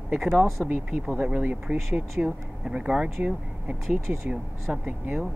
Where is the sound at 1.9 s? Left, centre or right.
Centre.